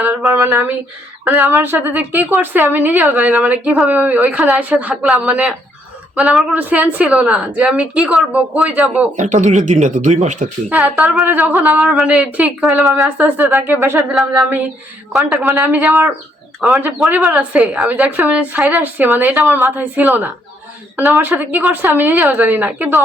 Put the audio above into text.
আনার পর মানে আমি মানে আমার সাথে যে কি করছে আমি নিজেও জানি না, মানে কিভাবে আমি ওইখানে এসে থাকলাম, মানে মানে আমার কোনো সেন্স ছিল না যে আমি কি করব, কই যাব। একটা দুটো দিন না তো, 2 মাস থাকছেন। হ্যাঁ, তারপরে যখন আমার মানে ঠিক হলাম, আমি আস্তে আস্তে তাকে বেসা দিলাম যে আমি কন্ট্যাক্ট, মানে আমি যে আমার আমার যে পরিবার আছে, আমি যে এক ফ্যামিলি সাইডে আসছি, মানে এটা আমার মাথায় ছিল না। মানে আমার সাথে কি করছে আমি নিজেও জানি না, কিন্তু।